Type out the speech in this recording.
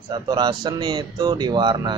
Saturation itu di warna.